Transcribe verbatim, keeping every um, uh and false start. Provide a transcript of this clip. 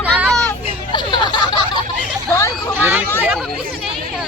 বল। কিছু নেই।